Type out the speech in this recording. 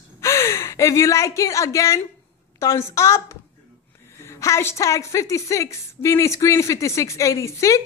If you like it, again, thumbs up. Hashtag 56 Venus Green 5686.